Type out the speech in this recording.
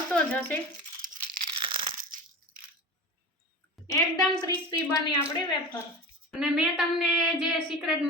આવતો જ હશે. એકદમ ક્રિસ્પી બની આપણી વેફર. અને મેં તમને જે સિક્રેટ